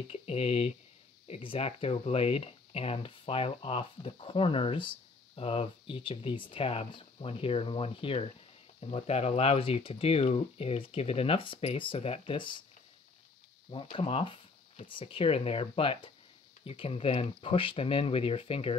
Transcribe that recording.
A X-Acto blade and file off the corners of each of these tabs, one here and one here. And what that allows you to do is give it enough space so that this won't come off. It's secure in there, but you can then push them in with your finger.